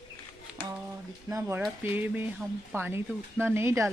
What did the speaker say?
और इतना बड़ा पेड़ में हम पानी तो उतना नहीं डाल।